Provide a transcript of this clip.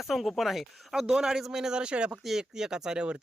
संगोपन आहे. अहो, 2-2.5 महिने झाले शेळ्या फक्त एका चाऱ्यावरती.